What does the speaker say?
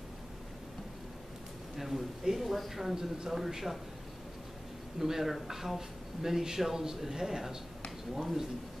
And with 8 electrons in its outer shell, no matter how many shells it has, as long as the